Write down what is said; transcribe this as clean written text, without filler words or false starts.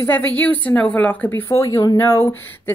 If you've ever used an overlocker before, you'll know that